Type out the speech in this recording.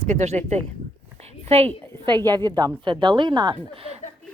Підожди, цей я віддам. Це долина.